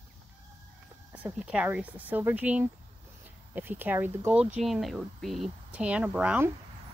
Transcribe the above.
So he carries the silver gene. If he carried the gold gene, they would be tan or brown.